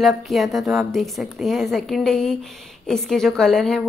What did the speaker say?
Up किया था तो आप देख सकते हैं सेकेंड डे ही इसके जो कलर हैं वो।